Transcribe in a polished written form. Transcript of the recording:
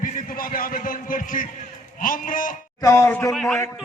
বিনীতভাবে আবেদন করছি, আমরা চাওয়ার জন্য।